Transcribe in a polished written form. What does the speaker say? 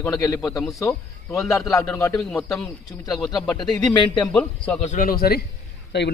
కొండకి వెళ్ళిపోతాము. So toll దాటితే లాక్డౌన్ కాబట్టి మీకు మొత్తం చూపించలేకపోతున్నా. బట్ అయితే ఇది main temple. So అక్కడ చూడండి ఒకసారి. సో ఇప్పుడు.